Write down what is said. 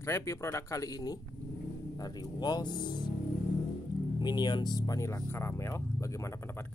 Review produk kali ini dari Wall's Minions Vanilla Caramel. Bagaimana pendapat